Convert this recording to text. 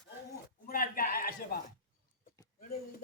উমরা আজকে আসে বা।